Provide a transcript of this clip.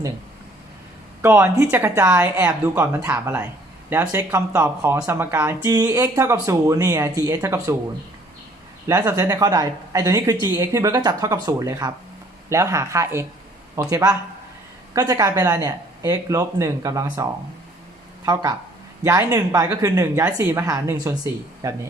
1 ก่อนที่จะกระจายแอบดูก่อนมันถามอะไร แล้วเช็คคำตอบของสมการ gx เท่ากับ0เนี่ย gx เท่ากับ0แล้วสับเซตในข้อใดไอตัวนี้คือ gx พี่เบิร์ดก็จับเท่ากับ0เลยครับ แล้วหาค่า x โอเคปะก็จะกลายเป็นอะไรเนี่ย x ลบ1กำลัง2เท่ากับ ย้าย 1 ไปก็คือ 1 ย้าย 4 มาหา1ส่วน4แบบนี้